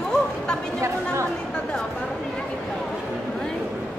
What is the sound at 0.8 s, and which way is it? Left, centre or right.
Speech, right.